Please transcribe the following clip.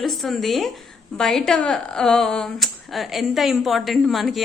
తెలుస్తుంది బయట ఎంత ఇంపార్టెంట్ మనకి.